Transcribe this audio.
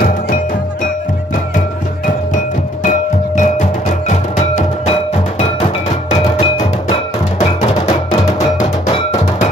(no speech)